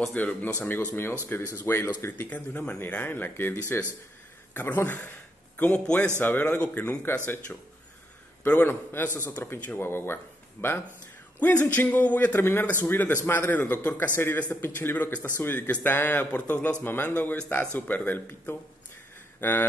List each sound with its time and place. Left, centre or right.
0.1 s speech: left
8.6 s speech: left